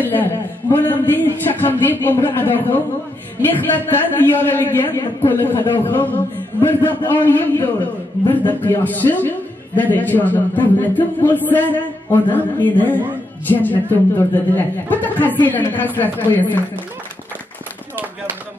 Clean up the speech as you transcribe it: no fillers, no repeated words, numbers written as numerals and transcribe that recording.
Bolam deb, chaqam deb umri adohim, mehnatdan yorilgan qo'li qadohim, birda oyimdir, birda quyoshim, dadajonim davlatim bo'lsa, onam meni jannatimdir dedilar. Bitta qarsaklarni qarslatib qo'yasan.